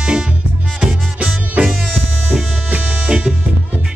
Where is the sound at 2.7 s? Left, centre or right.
Right.